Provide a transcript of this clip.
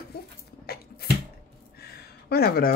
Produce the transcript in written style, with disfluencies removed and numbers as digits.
Whatever though.